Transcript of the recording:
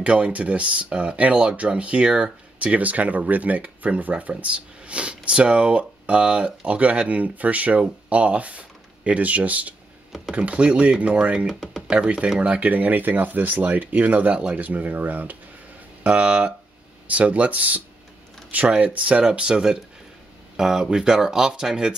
Going to this analog drum here to give us kind of a rhythmic frame of reference. So I'll go ahead and first show off. It is just completely ignoring everything. We're not getting anything off this light, even though that light is moving around. So let's try it set up so that we've got our off time hits.